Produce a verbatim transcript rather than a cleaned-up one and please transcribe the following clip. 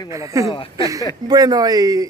Bueno, y...